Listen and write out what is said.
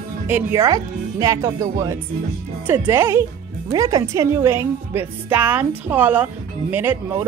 In your neck of the woods. Today, we're continuing with Stand Taller Minute.